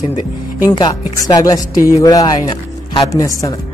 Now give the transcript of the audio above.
ఇంకా extra glass tea కూడా ఆయన హ్యాపీనెస్ తన.